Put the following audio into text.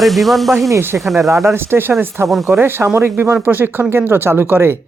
বিমান বাহিনী সেখানে রাডার স্টেশন স্থাপন করে সামরিক বিমান প্রশিক্ষণ কেন্দ্র চালু করে।